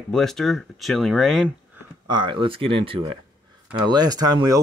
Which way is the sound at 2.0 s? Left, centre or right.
Centre.